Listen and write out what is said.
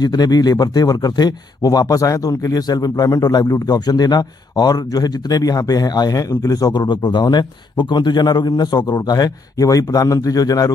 जितने भी लेबर थे, वर्कर थे, वो वापस आए तो उनके लिए सेल्फ एम्प्लॉयमेंट और लाइवलीहुड के ऑप्शन देना, और जो है जितने भी यहाँ पे हैं आए हैं उनके लिए 100 करोड़ का प्रावधान है। मुख्यमंत्री जन आरोग्य योजना 100 करोड़ का है। ये वही प्रधानमंत्री जो जन आरोग्य।